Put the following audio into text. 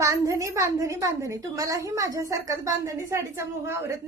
बांधणी, बांधणी, बांधणी. तुम्हालाही माझ्यासारखाच बांधणी साडीचा मोह आवरत.